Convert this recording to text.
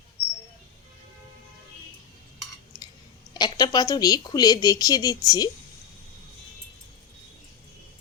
একটা পাতুরি খুলে দেখিয়ে দিচ্ছি।